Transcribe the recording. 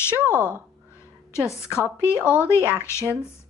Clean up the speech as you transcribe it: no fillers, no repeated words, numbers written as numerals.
Sure, just copy all the actions.